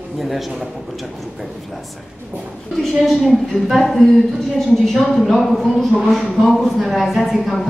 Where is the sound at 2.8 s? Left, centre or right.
Centre.